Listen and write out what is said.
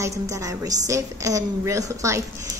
Item that I received in real life.